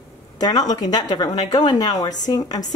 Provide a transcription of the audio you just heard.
They're not looking that different. When I go in now, I'm seeing